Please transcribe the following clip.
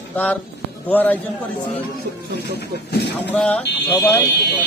তার দোয়ার আয়োজন করেছি। আমরা সবাই।